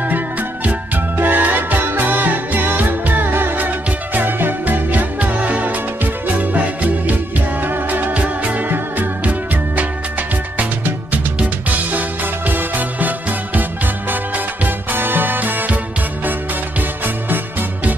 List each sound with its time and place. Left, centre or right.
1.1 s music: right
10.6 s music: right
12.4 s music: right
14.3 s music: right